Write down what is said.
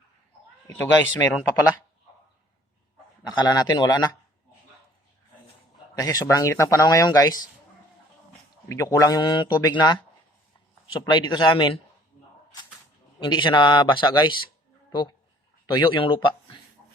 Ito guys, meron pa pala. Nakala natin wala na. Kasi sobrang init ng panahon ngayon guys. Medyo kulang yung tubig na supply dito sa amin. Hindi siya nabasa guys. Ito, tuyo yung lupa.